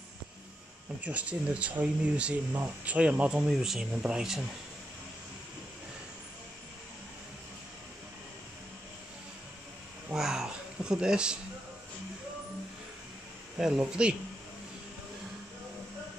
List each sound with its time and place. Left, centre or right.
1.0 s speech: centre
10.1 s a sound: centre
13.6 s speech: centre